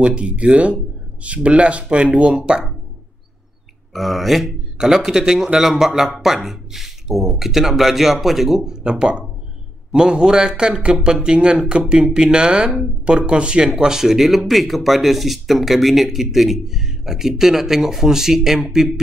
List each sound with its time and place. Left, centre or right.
0.0 s speech: right
3.9 s a man's voice: centre